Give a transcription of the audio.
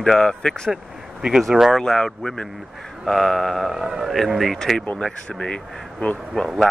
Fix it, because there are loud women in the table next to me. Well, loud.